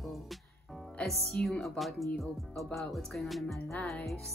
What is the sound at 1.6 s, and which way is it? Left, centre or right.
Speech, centre.